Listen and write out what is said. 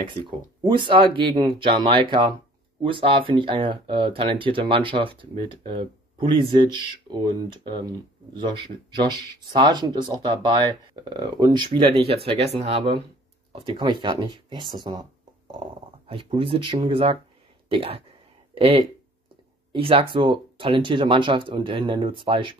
Mexiko. USA gegen Jamaika. USA finde ich eine talentierte Mannschaft mit Pulisic und Josh Sargent ist auch dabei. Und ein Spieler, den ich jetzt vergessen habe. Auf den komme ich gerade nicht. Wer ist das nochmal? Oh, habe ich Pulisic schon gesagt? Digga. Ey, ich sag so, talentierte Mannschaft und ich nenne nur zwei Spieler.